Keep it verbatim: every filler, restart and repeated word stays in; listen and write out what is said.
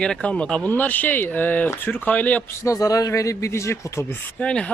Gerek kalmadı. Ha, bunlar şey e, Türk aile yapısına zarar verebilecek otobüs. Yani.